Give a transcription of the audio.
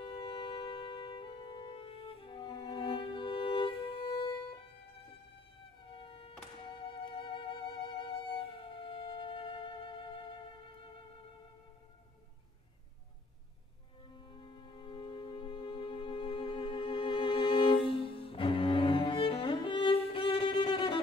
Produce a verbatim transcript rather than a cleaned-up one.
(no speech)